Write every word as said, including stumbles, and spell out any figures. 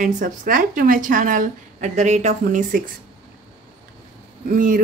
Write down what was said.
And subscribe to my channel at the rate of Muni six. మీరు.